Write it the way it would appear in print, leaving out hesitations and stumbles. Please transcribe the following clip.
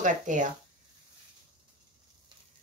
같아요.